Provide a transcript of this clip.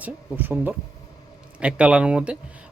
খুব সুন্দর এক কালারের মধ্যে।